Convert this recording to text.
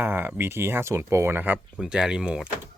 BT 50 Pro นะครับกุญแจรีโมท